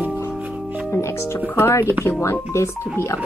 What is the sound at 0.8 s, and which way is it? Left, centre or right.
Speech, left.